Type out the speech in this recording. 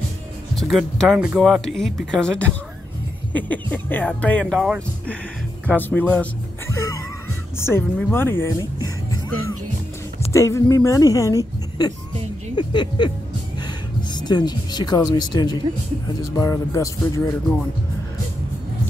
It's a good time to go out to eat because it yeah, paying dollars costs me less. Saving me money, honey. Stingy. Saving me money, honey. Stingy. Stingy. She calls me stingy. I just buy her the best refrigerator going.